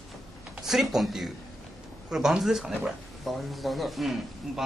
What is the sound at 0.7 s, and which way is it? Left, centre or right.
Speech, centre.